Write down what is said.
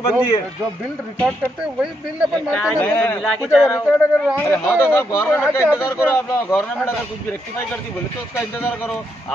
जो bill record करते हैं वही बिल अपन मारते हैं। कुछ अगर रिकॉर्ड अगर रॉन्ग है हाँ तो साहब, गवर्नमेंट का इंतजार करो आप लोग। गवर्नमेंट अगर कुछ भी रेक्टिफाई करती बोले तो उसका इंतजार करो।